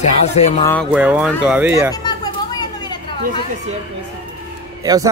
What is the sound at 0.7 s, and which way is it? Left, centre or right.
Speech, centre.